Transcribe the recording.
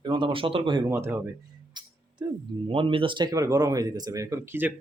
এবং আমার সতর্ক হয়ে ঘুমাতে হবে। তো মন মেজাজটা একেবারে গরম হয়ে যেতেছে ভাই। এখন কি যে।